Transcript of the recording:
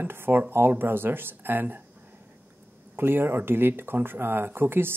For all browsers and clear or delete cookies.